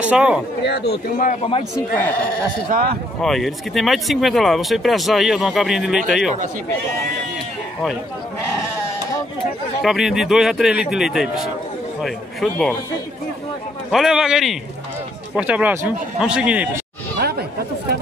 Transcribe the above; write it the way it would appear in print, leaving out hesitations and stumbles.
Só, ó. Criador, tem uma mais de 50. Precisar. Olha, eles que tem mais de 50 lá. Você precisar aí, ó, de uma cabrinha de leite aí, ó. Olha. Cabrinha de 2 a 3 litros de leite aí, pessoal. Olha, show de bola. Valeu, vaqueirinho. Forte abraço, viu? Vamos seguindo aí, pessoal.